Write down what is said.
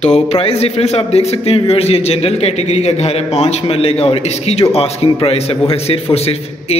तो price difference आप देख सकते हैं व्यूअर्स, ये जनरल कैटेगरी का घर है 5 मरले का और इसकी जो आस्किंग प्राइस है वो है सिर्फ और सिर्फ।